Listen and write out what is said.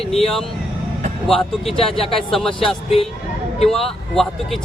नियम, वाहतुकीच्या ज्या काही समस्या असतील किंवा वाहतुकीच्या.